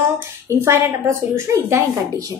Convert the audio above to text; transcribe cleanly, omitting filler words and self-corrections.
Infinite number of solution இதுதான் என் condition.